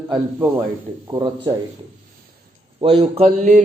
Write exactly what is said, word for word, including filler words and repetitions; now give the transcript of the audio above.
അല്പമായിട്ട്, കുറച്ചായിട്ട്. വയുഖല്ലിലു.